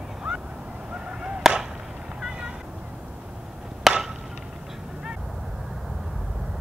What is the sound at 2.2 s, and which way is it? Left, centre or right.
Cat, centre.